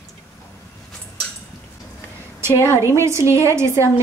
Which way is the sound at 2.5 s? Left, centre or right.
Left.